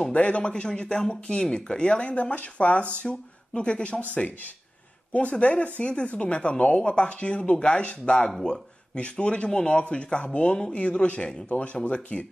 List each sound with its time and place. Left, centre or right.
0.1 s speech: left
5.1 s speech: left
11.4 s speech: left